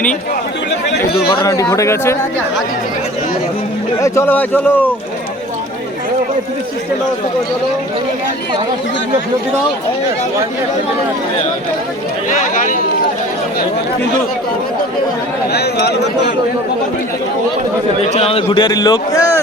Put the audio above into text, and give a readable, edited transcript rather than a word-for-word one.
এই দুর্ঘটনাটি ঘটে গেছে। চলো ভাই চলো, কিন্তু দেখছেন আমাদের ঘুটিয়ারির লোক।